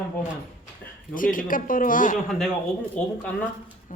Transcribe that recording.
보면 요게 지금 치킨값 벌어와. 요게 지금 한 내가 5분 깠나?